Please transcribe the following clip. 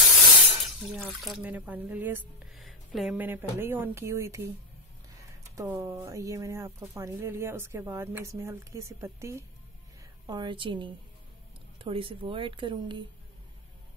ये half cup मैंने पानी ले लिया, फ्लेम मैंने पहले ही ऑन की हुई थी, तो ये मैंने हाफ कप पानी ले लिया। उसके बाद मैं इसमें हल्की सी पत्ती और चीनी थोड़ी सी वो ऐड करूँगी।